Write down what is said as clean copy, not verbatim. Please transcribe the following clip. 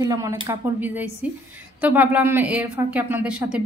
অনেক কাপড় ভিজাইছি, তো ভাবলাম এর ফাঁকে আপনাদের সাথে।